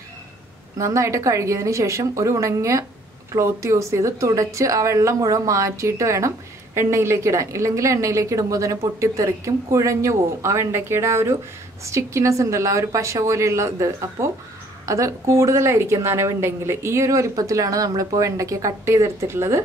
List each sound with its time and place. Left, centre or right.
0.7 s a woman's voice: right